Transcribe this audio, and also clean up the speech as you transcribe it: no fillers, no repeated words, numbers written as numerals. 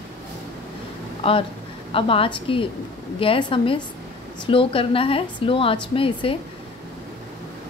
और अब आँच की गैस हमें स्लो करना है, स्लो आंच में इसे।